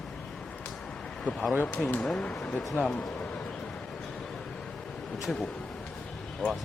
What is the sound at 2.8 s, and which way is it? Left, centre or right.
Speech, centre.